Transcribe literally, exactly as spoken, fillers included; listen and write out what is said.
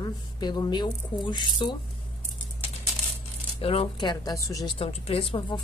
Pelo meu custo. Eu não quero dar sugestão de preço, mas vou